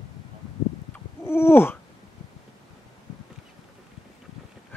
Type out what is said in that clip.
Ooh.